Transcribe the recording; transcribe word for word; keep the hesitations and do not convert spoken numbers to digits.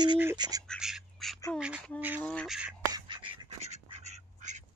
Papa.